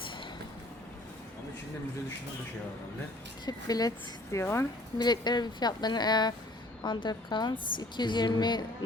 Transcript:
Ama içinde müze dışında da şey var herhalde. Keep bilet diyor. Biletleri bir fiyatlarını Underground 220.